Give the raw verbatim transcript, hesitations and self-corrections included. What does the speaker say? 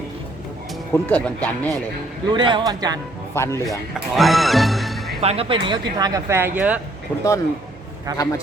คุณเกิดวันจันทร์แน่เลย รู้ได้ไงว่าวันจันทร์ ฟันเหลือง ฟันก็เป็นอย่างนี้ก็กินทานกาแฟเยอะ คุณต้น ครับ ทำอา